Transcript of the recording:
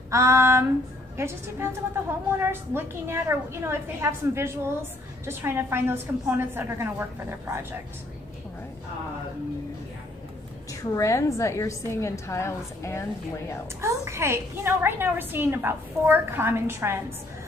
It just depends on what the homeowner's looking at, or, you know, if they have some visuals, just trying to find those components that are going to work for their project. All right. Trends that you're seeing in tiles and layouts. Okay, you know, right now we're seeing about 4 common trends.